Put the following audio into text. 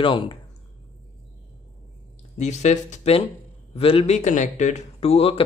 Ground. The fifth pin will be connected to a